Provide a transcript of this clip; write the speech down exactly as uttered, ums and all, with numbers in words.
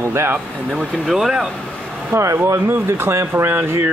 Out, and then we can drill it out. All right, well, I've moved the clamp around here.